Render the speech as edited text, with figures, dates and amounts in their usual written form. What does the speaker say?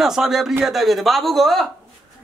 सब एबरिये देबै बाबू गो।